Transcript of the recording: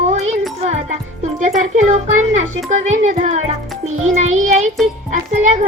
होईन स्वतः. तुमच्यासारख्या लोकांना शिकवेन धडा. मी नाही यायची असल्या.